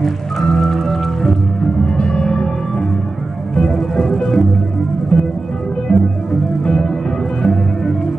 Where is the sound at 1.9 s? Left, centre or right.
Left.